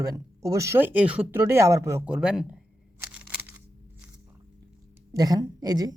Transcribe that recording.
অবশ্যই এই সূত্রটি আবার প্রয়োগ করবেন। দেখেন এই যে।